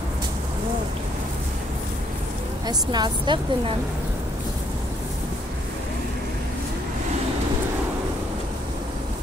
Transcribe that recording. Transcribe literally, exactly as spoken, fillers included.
Այս մի հատ ստեղ դնեմ։